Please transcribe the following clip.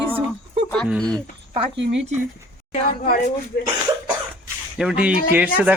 পাখি মিঠি ঘরে উঠবে। এমনি কে এসছে।